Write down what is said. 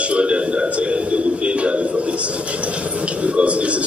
Assure them that they will pay dearly for this, because this is.